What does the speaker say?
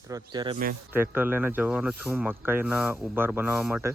મિત્રો, અત્યારે મેં ટ્રેક્ટર લઈને જવાનો છું મકાઈના ઉભાર બનાવવા માટે.